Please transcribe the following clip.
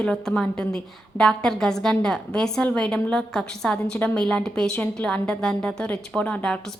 తిలోత్తమ అంటుంది. డాక్టర్ గజగండ వేషాలు వేయడంలో కక్ష సాధించడం, ఇలాంటి పేషెంట్లు అండదండతో రెచ్చిపోవడం ఆ డాక్టర్స్.